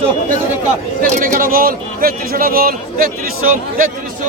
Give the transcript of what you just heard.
33 টাকা, 33 টাকা বল, 3300 বল, 3300, 3300।